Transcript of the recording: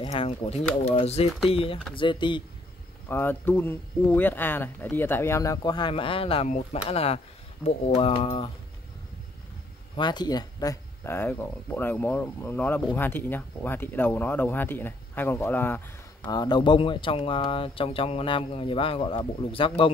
Hàng của thương hiệu GT nhá, GT Tool USA này. Đấy, thì tại em đang có hai mã, là một mã là bộ hoa thị này, đây. Đấy, bộ này nó là bộ hoa thị nhá, bộ hoa thị, đầu nó đầu hoa thị này, hay còn gọi là đầu bông ấy, trong Nam nhiều bác gọi là bộ lục giác bông.